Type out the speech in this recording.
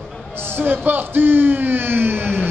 C'est parti!